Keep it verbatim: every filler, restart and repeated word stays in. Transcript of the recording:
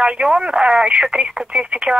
Район, еще триста-двести километров.